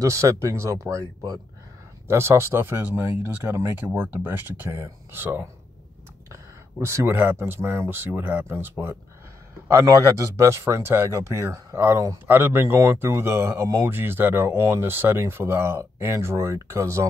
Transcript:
Just set things up right. But that's how stuff is, man. You just got to make it work the best you can. So we'll see what happens, man. We'll see what happens. But I know I got this best friend tag up here. I just been going through the emojis that are on the setting for the Android because